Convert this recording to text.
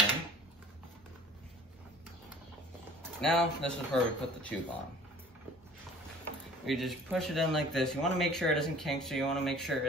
Now, this is where we put the tube on. We just push it in like this. You want to make sure it isn't kinked, so you want to make sure